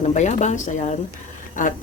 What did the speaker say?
Ng bayabas, ayan. At